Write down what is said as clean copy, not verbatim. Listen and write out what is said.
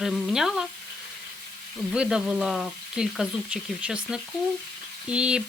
Перемняла, видавила кілька зубчиків чеснику і